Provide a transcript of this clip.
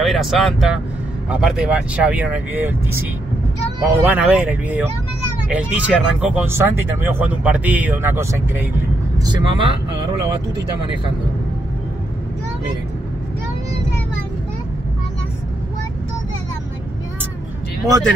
Ver a Santa. Aparte ya vieron el video del TC. O van a ver el video. El TC arrancó con Santa y terminó jugando un partido, una cosa increíble. Entonces mamá agarró la batuta y está manejando. Miren. Yo me levanté a las 4 de la mañana. Vos te